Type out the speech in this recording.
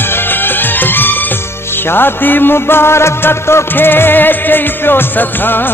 शादी मुबारक तोखे चई पियो सघां।